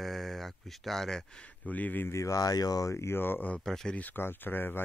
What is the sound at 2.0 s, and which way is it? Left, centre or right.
Speech, left.